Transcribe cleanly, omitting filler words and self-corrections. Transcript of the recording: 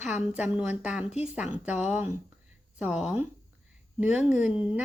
คำจำนวนตามที่สั่งจอง 2. เนื้อเงิน